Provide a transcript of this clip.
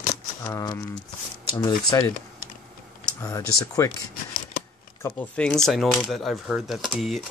I'm really excited. Just a quick couple of things. I know that I've heard that the